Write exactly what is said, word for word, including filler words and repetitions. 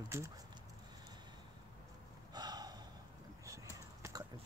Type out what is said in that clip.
Do. Let me see. Cut this.